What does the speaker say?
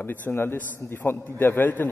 Traditionalisten, die der Welt den